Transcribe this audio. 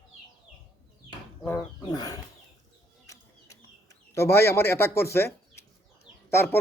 তো ভাই আমার অ্যাটাক করছে, তারপর।